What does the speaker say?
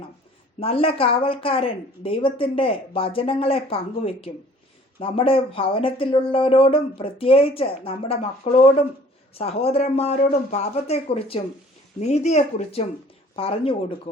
നല്ല കാവൽക്കാരൻ ദൈവത്തിന്റെ വചനങ്ങളെ പങ്കുവെക്കും. നമ്മുടെ ഭവനത്തിലുള്ളവരോടും പ്രത്യേകിച്ച് നമ്മുടെ മക്കളോടും സഹോദരന്മാരോടും പാപത്തെക്കുറിച്ചും നീതിയെക്കുറിച്ചും പറഞ്ഞു കൊടുക്കും.